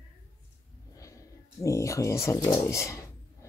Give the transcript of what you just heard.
Mi hijo ya salió, dice.